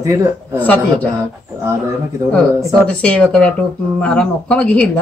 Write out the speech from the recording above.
සතියට 10,000ක් ආදායමක්. එතකොට සේවක වැටුප් අරන් ඔක්කොම ගිහිල්ලා.